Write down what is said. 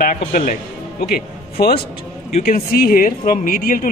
Back of the leg. Okay, first you can see here from medial to